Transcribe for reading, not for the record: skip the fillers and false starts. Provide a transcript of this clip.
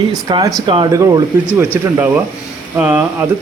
ഈ സ്ക്രാച്ച് കാർഡുകൾ ഒളിപ്പിച്ച് വെച്ചിട്ടുണ്ടാവുക. അത്.